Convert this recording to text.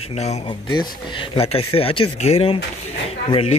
Now of this, like I said, I just get them, release.